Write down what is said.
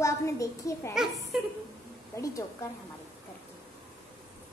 आपने देखी है फ्रेंड्स, बड़ी जोकर है हमारी घर की।